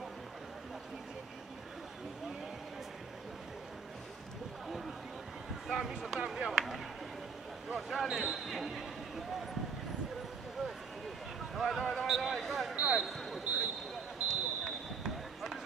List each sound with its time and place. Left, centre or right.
5.7 s speech: centre
11.8 s a man's voice: centre
12.1 s speech: centre
12.7 s speech: right
13.0 s basketball bounce: centre